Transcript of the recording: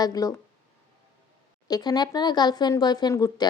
লাগলো। এখানে আপনারা গার্লফ্রেন্ড বয়ফ্রেন্ড ঘুরতে।